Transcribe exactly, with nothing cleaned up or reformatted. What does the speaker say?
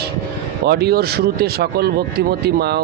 অডিওর শুরুতে সকল ভক্তিমতী মা।